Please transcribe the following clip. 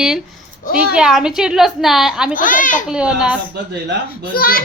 ठीक आहे, आम्ही चिडलोच नाही. आम्ही कसं टकली होणार? बस जायला बस.